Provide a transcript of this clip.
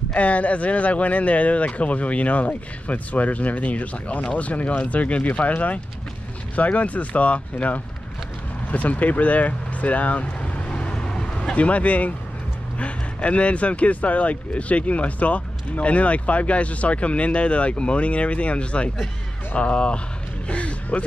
And as soon as I went in there, there was like a couple of people, you know, like with sweaters and everything. You're just like, oh no, what's gonna go on? Is there gonna be a fight or something? So I go into the stall, you know, put some paper there, sit down, do my thing. And then some kids start like shaking my stall. No. And then like five guys just start coming in there. They're like moaning and everything. I'm just like, what's